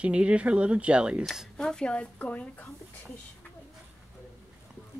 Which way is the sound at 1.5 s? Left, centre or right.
Centre.